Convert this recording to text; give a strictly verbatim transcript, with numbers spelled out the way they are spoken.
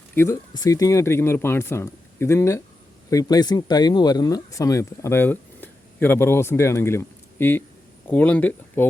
ഇത് സീറ്റിംഗ് ആയിട്ടിരിക്കുന്ന ഒരു പാർട്സാണ്. ഇതിന്റെ റീപ്ലേസിങ് ടൈം വരുന്ന സമയത്ത്, അതായത് ഈ റബ്ബർ ഹോസിന്റെ ആണെങ്കിലും ഈ കൂളൻറ്റ്.